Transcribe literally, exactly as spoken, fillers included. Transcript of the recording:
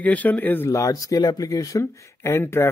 Application is large scale application and traffic.